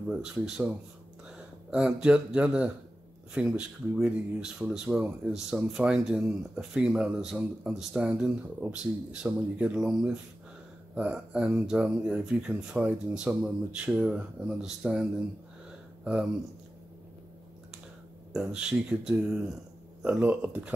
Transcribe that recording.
Works for yourself. The other thing which could be really useful as well is finding a female that's understanding, obviously someone you get along with, and if you confide in someone mature and understanding, she could do a lot of the